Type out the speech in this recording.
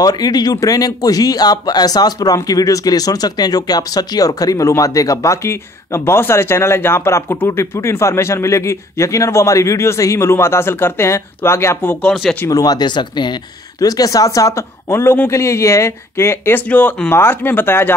और EDU training को ही आप एहसास प्रोग्राम की वीडियोस के लिए सुन सकते हैं, जो कि आप सच्ची और खरी मालूमात देगा। बाकी बहुत सारे चैनल हैं जहां पर आपको टूटी फूटी इन्फॉर्मेशन मिलेगी, यकीनन वो हमारी वीडियो से ही मालूमात हासिल करते हैं, तो आगे आपको वो कौन सी अच्छी मालूमात दे सकते हैं। तो इसके साथ साथ उन लोगों के लिए ये है कि इस जो मार्च में बताया जा